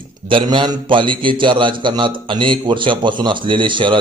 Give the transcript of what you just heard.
दरम्यान पालिकेच्या राजकारणात अनेक वर्षापासून असलेले शहरात.